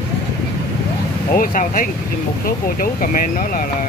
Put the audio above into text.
Ủa sao thấy một số cô chú comment nói là.